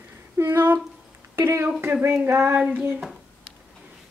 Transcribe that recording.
No creo que venga alguien.